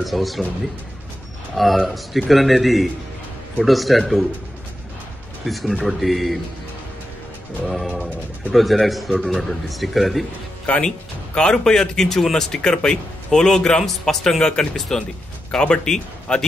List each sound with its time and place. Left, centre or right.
0.0 s a man's voice: centre
1.5 s a man's voice: centre
5.4 s a man's voice: centre
7.6 s a man's voice: centre
10.7 s speech: left
11.3 s speech: centre